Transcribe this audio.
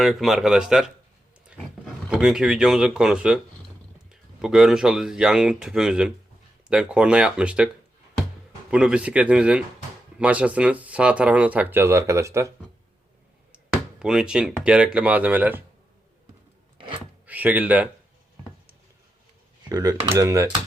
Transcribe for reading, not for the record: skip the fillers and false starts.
Selamünaleyküm arkadaşlar. Bugünkü videomuzun konusu bu görmüş olduğunuz yangın tüpümüzün korna yapmıştık. Bunu bisikletimizin maşasının sağ tarafına takacağız arkadaşlar. Bunun için gerekli malzemeler şu şekilde, şöyle üzerinde.